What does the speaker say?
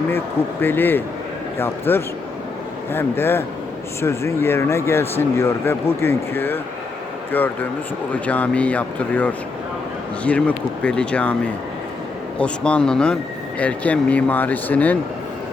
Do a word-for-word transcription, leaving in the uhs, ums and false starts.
Kubbeli yaptır, hem de sözün yerine gelsin diyor ve bugünkü gördüğümüz Ulu Camii'yi yaptırıyor. yirmi kubbeli cami. Osmanlı'nın erken mimarisinin.